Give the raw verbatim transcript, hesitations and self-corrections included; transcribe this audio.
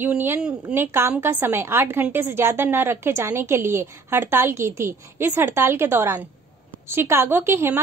Union ने काम का समय आठ घंटे से ज्यादा न रखे जाने के लिए हड़ताल की थी। इस हड़ताल के दौरान शिकागो की हेमा।